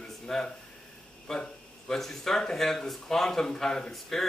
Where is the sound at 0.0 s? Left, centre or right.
Centre.